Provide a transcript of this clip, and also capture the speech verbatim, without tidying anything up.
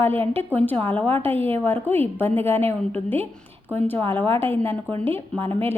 అంటే కొంచెం అలవాటు అయ్యే వరకు ఇబ్బందిగానే ఉంటుంది. కొంచెం అలవాటు అయిందనుకోండి మనమే.